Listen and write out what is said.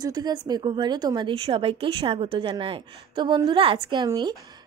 জ্যোতিকাস মেকওভারে তোমাদের সবাইকে স্বাগত জানাই। তো বন্ধুরা, আজকে আমি